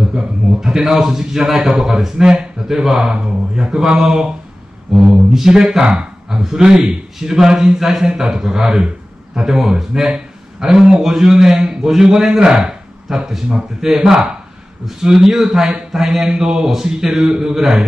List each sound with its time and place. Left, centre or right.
0.1 s a man's voice: centre